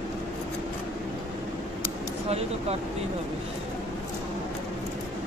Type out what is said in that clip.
ছাদে তো কাটতেই হবে।